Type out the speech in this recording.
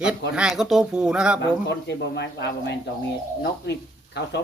เฮ็ดให้ก็ตัวผู้นะครับผม บางคนสิบ่แม่นว่าบ่แม่นตัวเมีย นกนี่เขาสม